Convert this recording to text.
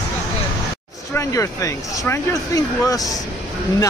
Stranger Things. Stranger Things was